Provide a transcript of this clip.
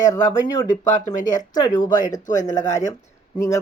Revenue department എത്ര രൂപ എടുത്തു എന്നുള്ള കാര്യം നിങ്ങൾ.